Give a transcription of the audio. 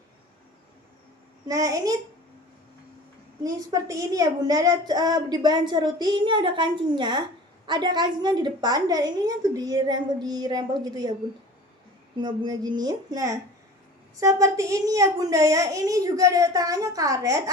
Nah, ini seperti ini ya Bunda, ada di bahan ceruti ini ada kancingnya. Ada kancingnya di depan dan ininya tuh dirempel gitu ya Bun. Bunga-bunga gini. Nah, seperti ini ya Bunda ya. Ini juga ada tangannya karet.